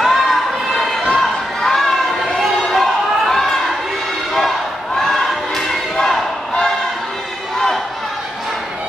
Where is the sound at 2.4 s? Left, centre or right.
Centre.